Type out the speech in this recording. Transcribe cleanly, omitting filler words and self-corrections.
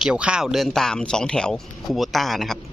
เกี่ยวข้าวเดินตามสองแถวคูโบต้านะครับ